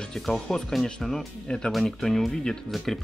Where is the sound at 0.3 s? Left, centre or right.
Centre.